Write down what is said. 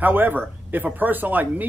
However, if a person like me